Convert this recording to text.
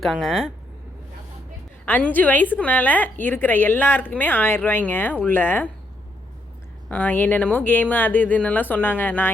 இருக்காங்க. 5 வயசுக்கு மேலே இருக்கிற எல்லாத்துக்குமே 1000 ரூபாய்ங்க உள்ள. என்னென்னமோ கேமு அது இதுன்னெல்லாம் சொன்னாங்க. நான்.